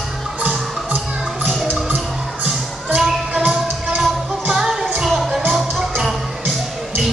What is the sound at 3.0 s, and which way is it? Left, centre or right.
Music, centre.